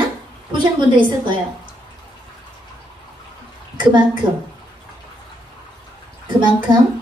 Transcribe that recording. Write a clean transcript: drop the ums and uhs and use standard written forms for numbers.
보신 분들 있을 거예요. 그만큼.